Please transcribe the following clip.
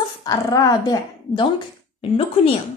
الرابع. Donc نكني.